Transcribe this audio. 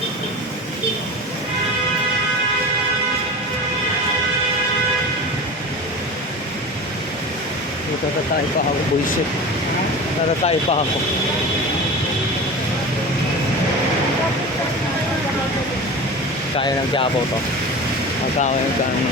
Ito, tatay pa ako, buisit. Tatay pa ako. Kaya ng Quiapo to. Magkano.